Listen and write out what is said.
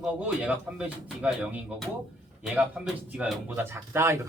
거고 얘가 판별식 D가 0인 거고 얘가 판별식 D가 0보다 작다 이렇게.